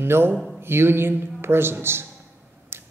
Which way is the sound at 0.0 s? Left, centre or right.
Right.